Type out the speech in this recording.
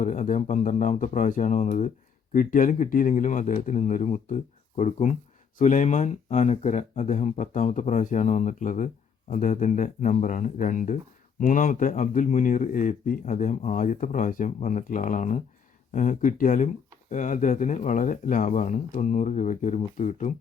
അദ്ദേഹം 12-ാമത്തെ പ്രാവശ്യമാണ് വന്നത്. കിട്ടിയാലും കിട്ടിയില്ലെങ്കിലും അദ്ദേഹത്തിന് ഇന്നൊരു മുത്ത് കൊടുക്കും. സുലൈമാൻ ആനക്കര, അദ്ദേഹം 10-ാമത്തെ പ്രാവശ്യമാണ് വന്നിട്ടുള്ളത്. അദ്ദേഹത്തിന്റെ നമ്പറാണ് 2. മൂന്നാമത്തെ അബ്ദുൽ മുനീർ AP, അദ്ദേഹം ആദ്യത്തെ പ്രാവശ്യം വന്നിട്ടുള്ള ആളാണ്. കിട്ടിയാലും അദ്ദേഹത്തിന് വളരെ ലാഭമാണ്. 90 രൂപയ്ക്ക് ഒരു മുത്ത് കിട്ടും.